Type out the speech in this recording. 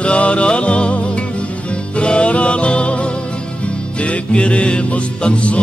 Traralá, traralá, te queremos tan solo.